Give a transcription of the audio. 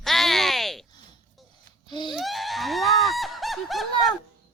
আল্লাহ, কি করলাম?